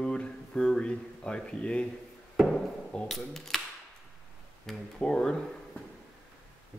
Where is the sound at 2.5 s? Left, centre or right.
Centre.